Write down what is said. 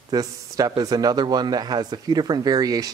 This step is another one that has a few different variations.